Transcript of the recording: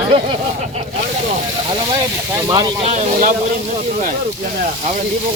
હાલો ભાઈ, મારી ક્યાં હું લાભ નથી ભાઈ. આપણે.